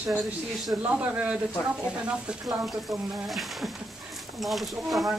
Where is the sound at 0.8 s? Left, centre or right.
Centre.